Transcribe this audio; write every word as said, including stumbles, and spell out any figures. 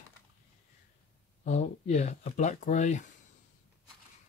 Oh yeah, a black grey.